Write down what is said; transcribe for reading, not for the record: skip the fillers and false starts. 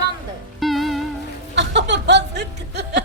안 돼. 마스크.